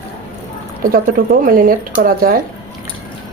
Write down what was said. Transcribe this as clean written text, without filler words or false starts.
তো যতটুকু ম্যারিনেট করা যায়।